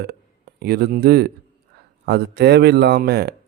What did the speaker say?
இருந்து அது தேவையில்லாமல்.